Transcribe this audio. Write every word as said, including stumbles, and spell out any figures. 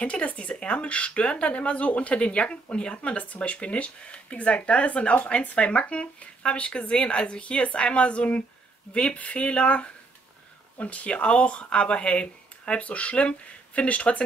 Kennt ihr das? Diese Ärmel stören dann immer so unter den Jacken und hier hat man das zum Beispiel nicht. Wie gesagt, da sind auch ein, zwei Macken, habe ich gesehen. Also hier ist einmal so ein Webfehler und hier auch, aber hey, halb so schlimm. Finde ich trotzdem.